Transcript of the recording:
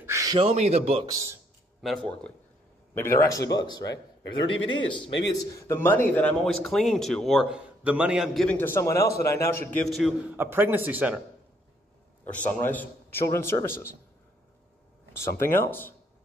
Show me the books, metaphorically. Maybe they're actually books, right? Maybe they're DVDs. Maybe it's the money that I'm always clinging to, or the money I'm giving to someone else that I now should give to a pregnancy center or Sunrise Children's Services. Something else.